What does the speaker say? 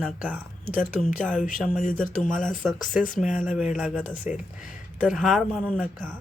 नका. जर तुमच्या आयुष्यामध्ये जर तुम्हाला सक्सेस मिळायला वेळ लागत असेल तर हार मानू नका.